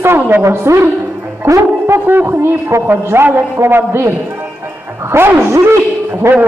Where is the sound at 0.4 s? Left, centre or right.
Right.